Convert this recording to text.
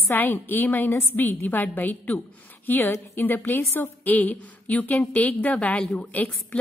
Sin A minus B divided by 2. Here in the place of A, you can take the value x.